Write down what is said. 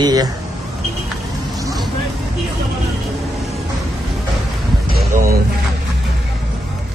Yeah.